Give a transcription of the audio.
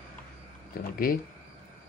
Itu lagi.